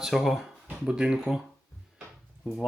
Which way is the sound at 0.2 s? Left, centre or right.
Centre.